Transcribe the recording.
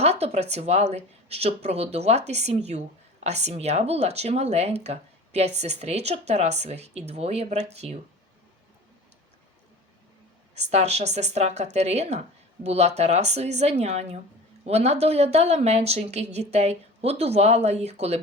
Багато працювали, щоб прогодувати сім'ю, а сім'я була чималенька, п'ять сестричок Тарасових і двоє братів. Старша сестра Катерина була Тарасові за няню. Вона доглядала меншеньких дітей, годувала їх, коли